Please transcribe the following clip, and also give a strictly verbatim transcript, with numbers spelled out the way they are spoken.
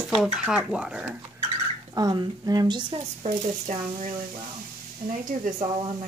Full of hot water. Um, and I'm just gonna spray this down really well. And I do this all on my